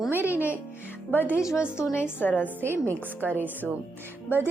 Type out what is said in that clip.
ઉમેરીને બધી જ વસ્તુને સરસથી મિક્સ કરીશું. બધી.